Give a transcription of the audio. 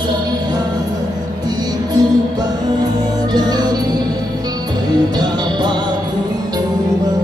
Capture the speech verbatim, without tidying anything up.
Hatiku padamu, betapa ku.